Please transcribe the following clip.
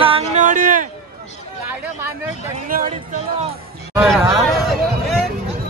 अंगणवाडी, अंगणवाडी चला.